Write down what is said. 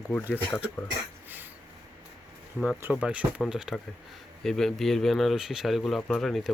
Gorgeous কাজ করা। মাত্র 2250 টাকায় এই বিয়ের বেনারসি শাড়িগুলো আপনারা নিতে।